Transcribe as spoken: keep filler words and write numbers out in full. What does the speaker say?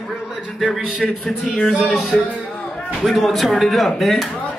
Real legendary shit, fifteen years in this shit. We gonna turn it up, man.